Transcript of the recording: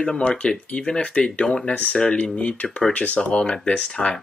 The market, even if they don't necessarily need to purchase a home at this time.